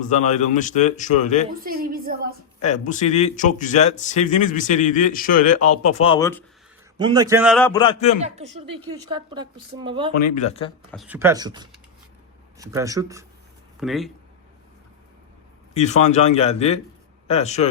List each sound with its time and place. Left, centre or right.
0.5 s speech: centre
1.6 s a sound: right
2.6 s speech: centre
7.0 s a man's voice: centre
8.2 s a woman's voice: centre
10.3 s speech: centre
10.9 s a woman's voice: centre
15.7 s a man's voice: centre